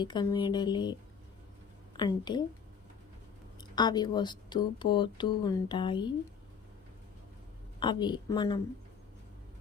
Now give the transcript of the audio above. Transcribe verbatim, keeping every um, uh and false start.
మేడలే అంటే అవి వస్తూ పోతూ ఉంటాయి. అవి మనం.